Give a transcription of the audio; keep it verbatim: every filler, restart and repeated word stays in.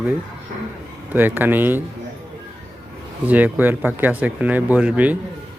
তো এখানে যে কোয়েল পাখি আছে এখানে বসবে।